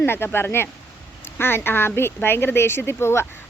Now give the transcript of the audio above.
എന്നൊക്കെ പറഞ്ഞ് അബി ഭയങ്കര ദേഷ്യത്തിൽ പോവുക.